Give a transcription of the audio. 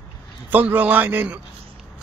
Thunder and lightning.